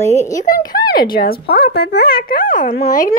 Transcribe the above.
You can kind of just pop it back on like